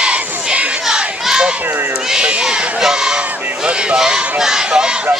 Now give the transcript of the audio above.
Ball carrier takes the pitch out around the left side and on the side, Jack.